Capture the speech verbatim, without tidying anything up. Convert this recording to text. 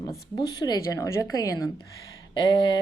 Bu sürecin Ocak ayının